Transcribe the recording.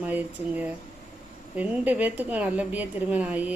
ஆயிடுச்சுங்க. ரெண்டு பேர்த்துக்கும் நல்லபடியாக திருமணம் ஆகி.